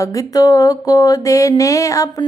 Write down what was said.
भक्तों को देने अपना।